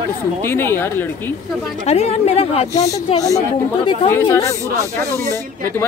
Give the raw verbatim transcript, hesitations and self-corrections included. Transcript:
तो सुनती नहीं यार लड़की। अरे यार मेरा हाथ जहाँ तक जाएगा मैं बूम तो दिखाऊंगी ना। पूरा क्या करूँ मैं मैं तुम्हारे।